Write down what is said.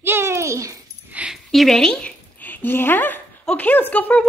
Yay! You ready? Yeah? Okay, let's go for a